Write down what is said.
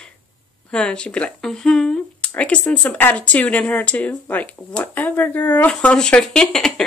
Huh, she'd be like, mm-hmm. I can sense some attitude in her too. Like, whatever, girl. I'm joking.